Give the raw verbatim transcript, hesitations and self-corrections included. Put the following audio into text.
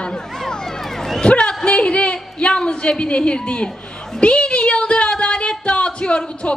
Fırat Nehri yalnızca bir nehir değil. Bin yıldır adalet dağıtıyor bu toprak.